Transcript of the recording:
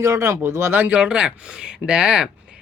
சொல்கிறேன், பொதுவாக தான் சொல்கிறேன். இந்த